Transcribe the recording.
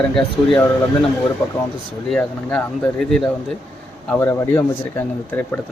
சூர்யா அவர்கள் வந்து நம்ம ஒரு பக்கம் வந்து சொல்லி ஆகணுங்க. அந்த ரீதியில் வந்து அவரை வடிவமைச்சிருக்காங்க இந்த திரைப்படத்தில்.